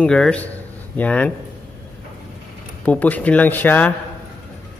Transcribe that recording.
Fingers. Yan. Pupush nyo lang siya.